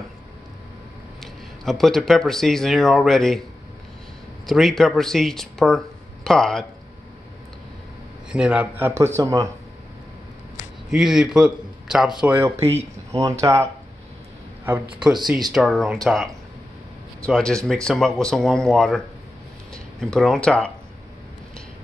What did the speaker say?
I put the pepper seeds in here already. 3 pepper seeds per pod. And then I put some, usually put topsoil, peat on top. I put seed starter on top. So I just mix them up with some warm water and put it on top.